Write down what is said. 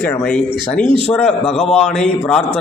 கிழமை சனீஸ்வர பகவானை பிரார்த்தனை.